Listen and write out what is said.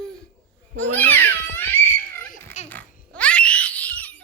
Una.